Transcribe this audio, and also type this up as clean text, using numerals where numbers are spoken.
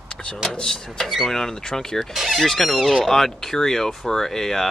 So that's what's going on in the trunk here. Here's kind of a little odd curio for a